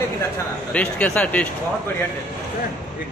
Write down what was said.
लेकिन अच्छा नाश्ता। टेस्ट कैसा है? टेस्ट बहुत बढ़िया टेस्ट है।